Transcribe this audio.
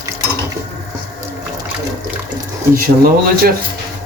İnşallah olacak.